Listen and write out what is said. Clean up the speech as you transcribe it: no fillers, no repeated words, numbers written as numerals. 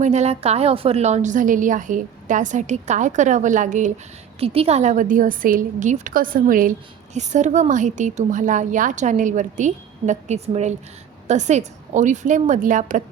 महिन्याला काय offer launch झालेली आहे, त्यासाठी काय करावं लागेल, किती कालावधी असेल, गिफ्ट कसं मिळेल, ही सर्व माहिती तुम्हाला या चॅनेलवरती नक्कीच मिळेल. तसेच ओरिफ्लेममधल्या.